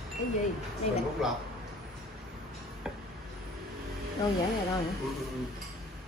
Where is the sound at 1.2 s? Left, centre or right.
Centre.